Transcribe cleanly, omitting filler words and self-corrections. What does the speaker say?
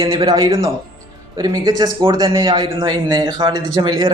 എന്നിവരായിരുന്നു. ഒരു മികച്ച സ്കോഡ് തന്നെയായിരുന്നു ഇന്ന് ഖാലിദ് ജമീൽ.